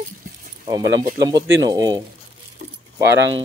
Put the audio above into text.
Oh, malambot-lambot din, oh. Parang